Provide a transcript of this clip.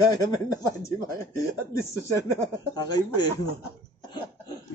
Caramel na Fudgee Barr. At least social na. Kakaiba eh. No?